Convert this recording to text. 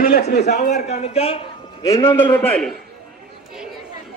లక్ష్మి స్వామివారి కానుక 200 రూపాయలు.